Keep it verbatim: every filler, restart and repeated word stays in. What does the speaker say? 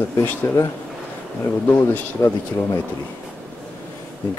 Peșteră are vreo douăzeci și ceva de kilometri. Din